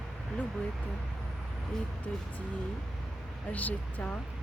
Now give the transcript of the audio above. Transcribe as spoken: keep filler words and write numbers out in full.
любити. І тоді життя.